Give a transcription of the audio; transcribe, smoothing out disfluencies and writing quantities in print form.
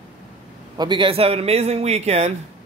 Hope you guys have an amazing weekend.